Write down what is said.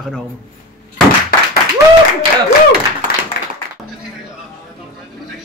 Genomen.